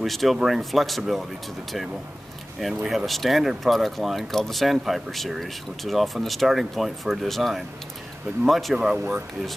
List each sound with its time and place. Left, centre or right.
0.0 s speech: centre
2.7 s speech: centre
8.7 s speech: centre